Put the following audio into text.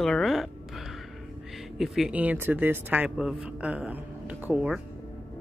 Her up if you're into this type of decor.